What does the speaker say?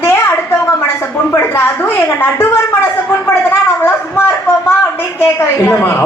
அடுத்தவங்க மனசை புண்படுத்துற, அதுவும் எங்க நடுவர் மனசை புண்படுத்தினா நம்மளாம் சும்மா இருப்போமா அப்படின்னு கேட்க வைக்கிறாங்க. இல்லம்மா.